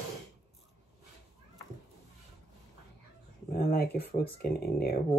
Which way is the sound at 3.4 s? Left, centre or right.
Left.